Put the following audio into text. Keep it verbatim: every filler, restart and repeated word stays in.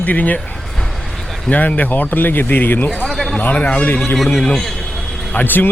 തിരിഞ്ഞ് ഞാൻ എന്റെ ഹോട്ടലിലേക്ക് എത്തിയിരിക്കുന്നു. നാളെ രാവിലെ എനിക്ക് ഇവിടെ നിന്നും അജ്മീർ.